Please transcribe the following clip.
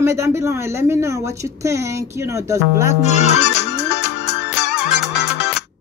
Comment down below and let me know what you think. You know, does black look nice on me?